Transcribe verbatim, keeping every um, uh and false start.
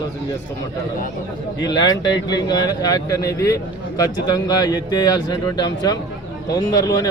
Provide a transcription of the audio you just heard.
ఆలోచన చేసుకోమంటున్నాను. ఈ land titling act అనేది ఖచ్చితంగా ఎత్తేయాల్సినటువంటి అంశం. తొందరలోనే.